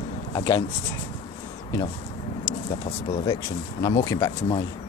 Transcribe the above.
against, you know, the possible eviction. And I'm walking back to my